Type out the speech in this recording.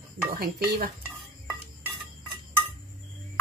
Đổ hành phi vào.